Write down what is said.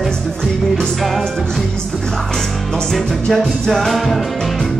De frimes et de strass, de crise, de crasse dans cette capitale.